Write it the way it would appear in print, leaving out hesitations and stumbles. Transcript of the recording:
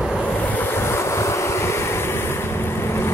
(no speech)